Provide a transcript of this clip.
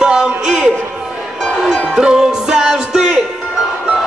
І друг завжди.